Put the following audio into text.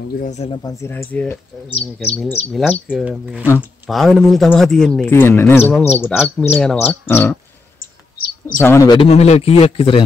පහුගිය දවස්වල නම් 500 600 මේ කියන්නේ මිලක් මේ පාවෙන මිල තමයි තියෙන්නේ. තියෙන්නේ නේද? මං ඔය ගොඩාක් මිල යනවා. ඔව්. සාමාන්‍ය වැඩිම මිල කීයක් විතර?